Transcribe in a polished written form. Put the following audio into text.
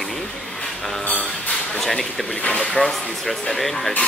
Ini macam mana kita boleh come across this restaurant, harga.